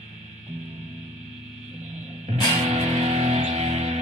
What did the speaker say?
(no speech)